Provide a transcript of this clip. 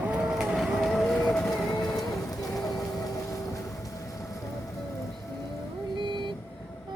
কত শিউলি।